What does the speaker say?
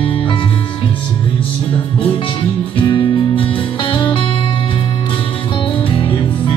Às vezes no silêncio da noite eu fico.